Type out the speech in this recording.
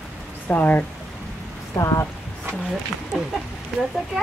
Start, stop, start. That's okay.